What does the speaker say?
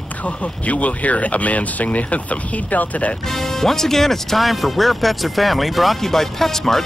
You will hear a man sing the anthem. He'd belt it out. Once again, it's time for Where Pets Are Family, brought to you by PetSmart.